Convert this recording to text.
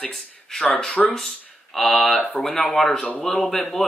Chartreuse for when that water's a little bit blue.